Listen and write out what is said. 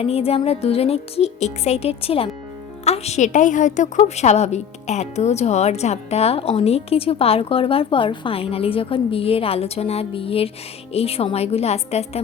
নিয়ে যে আমরা দুজনে কি এক্সাইটেড ছিলাম, আর সেটাই হয়তো খুব স্বাভাবিক। এত ঝড় ঝাপটা অনেক কিছু পার করবার পর ফাইনালি যখন বিয়ের আলোচনা, বিয়ের এই সময়গুলো আস্তে আস্তে।